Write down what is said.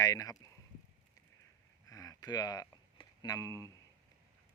นะครับ เพื่อนำ